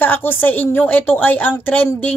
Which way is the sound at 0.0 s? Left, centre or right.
Left.